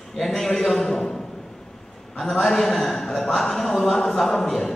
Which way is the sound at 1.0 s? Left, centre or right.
Left.